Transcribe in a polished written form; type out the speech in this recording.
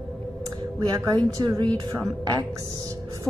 We are going to read from Acts